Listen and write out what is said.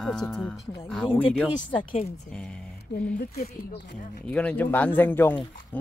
꽃이 덜 핀 거야. 이제 오히려? 피기 시작해 이제. 예. 얘는 늦게 피는 거야. 이거는 좀 만생종.